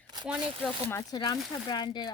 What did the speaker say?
অনেক রকম আছে, রামসা ব্র্যান্ডের।